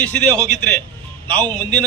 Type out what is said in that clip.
ಹೋಗಿದ್ರೆ ನಾವು ಮುಂದಿನ.